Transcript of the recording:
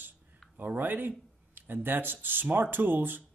Alrighty, and that's Smart Tools.